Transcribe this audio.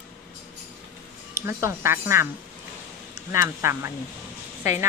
มันต้องตักน้ำตำอันนี้ ใส่น้